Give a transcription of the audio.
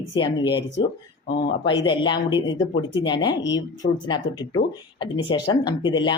Mix ചെയ്യാമെന്ന് വിചാരിച്ചു. അപ്പോൾ ഇതെല്ലാം കൂടി ഇത് പൊടിച്ച് ഞാൻ ഈ ഫ്രൂട്ട്സിനകത്തോട്ടിട്ടു. അതിന് ശേഷം നമുക്കിതെല്ലാം.